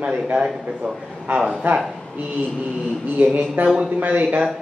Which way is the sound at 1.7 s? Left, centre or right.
Right.